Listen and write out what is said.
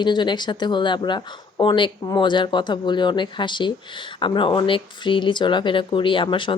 তিনজন একসাথে হলে আমরা অনেক মজার কথা বলি, অনেক হাসি, আমরা অনেক ফ্রিলি চলাফেরা করি। আমার।